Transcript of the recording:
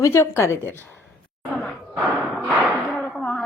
অভিযোগকারীদের।